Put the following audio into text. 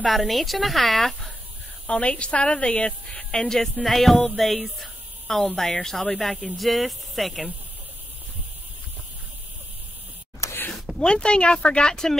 About 1.5 inches on each side of this and just nail these on there. So I'll be back in just a second. One thing I forgot to